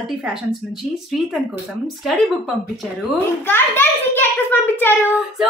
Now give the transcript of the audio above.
Multi fashions నుంచి శ్రీతన్ కోసం study book పంపించారు. ఇంకా డాన్సింగ్ క్యాక్టస్ పంపించారు. సో.